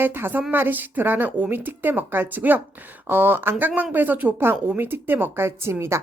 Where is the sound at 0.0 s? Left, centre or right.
Right.